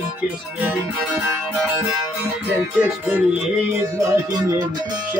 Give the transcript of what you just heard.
Kes beni, sen kes beni İbrahim'im.